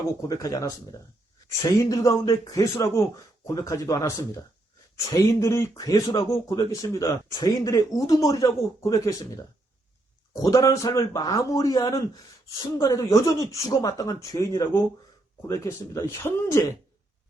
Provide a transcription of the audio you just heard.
고백하지 않았습니다. 죄인들 가운데 괴수라고 고백하지도 않았습니다. 죄인들의 괴수라고 고백했습니다. 죄인들의 우두머리라고 고백했습니다. 고단한 삶을 마무리하는 순간에도 여전히 죽어 마땅한 죄인이라고 고백했습니다. 현재.